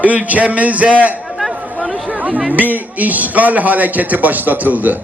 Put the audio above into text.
Ülkemize bir işgal hareketi başlatıldı.